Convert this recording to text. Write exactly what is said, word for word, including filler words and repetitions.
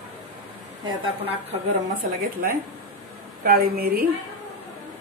हे आता आपण अख्खा गरम मसाला घेतलाय, काळी मिरी.